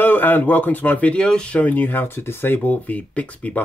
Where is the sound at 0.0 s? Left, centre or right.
Left.